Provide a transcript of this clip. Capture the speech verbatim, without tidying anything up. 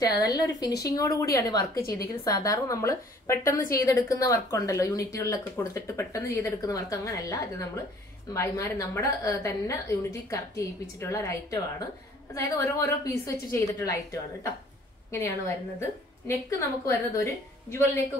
നല്ലൊരു ഫിനിഷിങ്ങോട് കൂടിയാണ് വർക്ക് ചെയ്തിരിക്കുന്നത്. സാധാരണ നമ്മൾ പെട്ടെന്ന് ചെയ്തെടുക്കുന്ന വർക്കുണ്ടല്ലോ, യൂണിറ്റുകളിലൊക്കെ കൊടുത്തിട്ട് പെട്ടെന്ന് ചെയ്തെടുക്കുന്ന വർക്ക്, അങ്ങനല്ല. ഇത് നമ്മൾ ഭായിമാര് നമ്മുടെ തന്നെ യൂണിറ്റ് കറക്റ്റ് ചെയ്യിപ്പിച്ചിട്ടുള്ള ഒരു ഐറ്റമാണ്. അതായത് ഓരോ ഓരോ പീസ് വെച്ച് ചെയ്തിട്ടുള്ള ഐറ്റമാണ് കേട്ടോ. ഇങ്ങനെയാണ് വരുന്നത്. നെക്ക് നമുക്ക് വരുന്നത് ഒരു ജുവൽ നെക്ക്.